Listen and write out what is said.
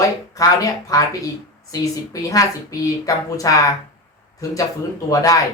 คราวนี้ผ่านไปอีก 40 ปี 50 ปีกัมพูชา ถึงจะฟื้นตัวได้